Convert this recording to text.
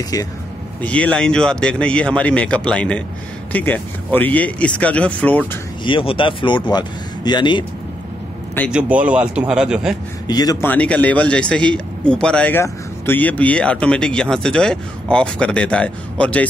देखिए ये लाइन जो आप देख रहे हैं ये हमारी मेकअप लाइन है, ठीक है। और ये इसका जो है फ्लोट, ये होता है फ्लोट वाल, यानी एक जो बॉल वाल तुम्हारा जो है, ये जो पानी का लेवल जैसे ही ऊपर आएगा तो ये ऑटोमेटिक यहाँ से जो है ऑफ कर देता है। और जैसे